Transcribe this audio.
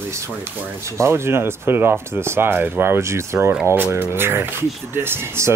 At least 24 inches. Why would you not just put it off to the side? Why would you throw it all the way over there? Keep the distance. So